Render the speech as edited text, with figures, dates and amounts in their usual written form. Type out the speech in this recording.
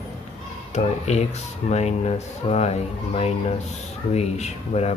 તો x minus Y minus 20 બરાબર.